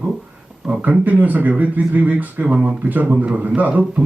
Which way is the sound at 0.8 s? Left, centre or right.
Right.